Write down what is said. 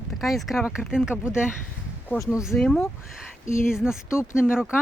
Така яскрава картинка буде кожну зиму, і з наступними роками.